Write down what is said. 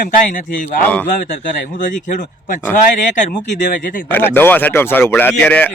એમ કાંઈ નથી, આવું જ વાવેતર કરાય. હું તો હજી ખેડૂત પણ 6 હારે એક હારે મૂકી દેવાય, જેથી એટલે દવા છાંટવામાં સારું પડે અત્યારે.